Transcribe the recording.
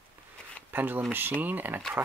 Pendulum Machine, and a